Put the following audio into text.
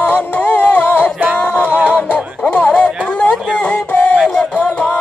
हमारे कुल की बेल।